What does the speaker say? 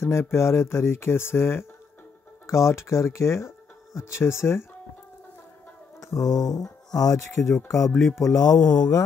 इतने प्यारे तरीके से काट करके अच्छे से। तो आज के जो काबुली पुलाव होगा।